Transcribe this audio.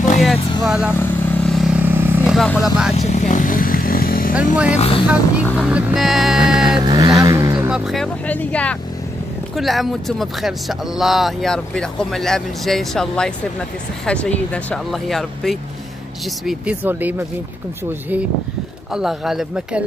Voilà، سباق ولا ما عادش كاينين. المهم صحة ليكم البنات، كل عام وأنتم بخير. روح عليا، كل عام وأنتم بخير ان شاء الله يا ربي. العقوبة العام الجاي ان شاء الله يصيبنا في صحة جيدة ان شاء الله يا ربي. Je suis désolée ما بينت لكمش وجهي، الله غالب ما كان.